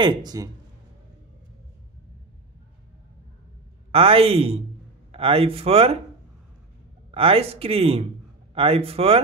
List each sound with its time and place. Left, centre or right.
0.0 s speech: centre
3.9 s a man's voice: right
7.1 s a man's voice: right